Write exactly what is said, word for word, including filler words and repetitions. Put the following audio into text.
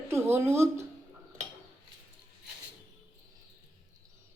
একটু হলুদ।